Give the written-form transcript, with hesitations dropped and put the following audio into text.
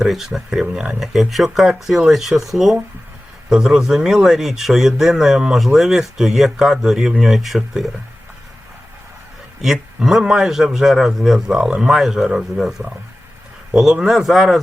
Рівняннях. Якщо k ціле число, то зрозуміла річ, що єдиною можливістю є k дорівнює 4. І ми майже вже розв'язали, майже розв'язали. Головне зараз.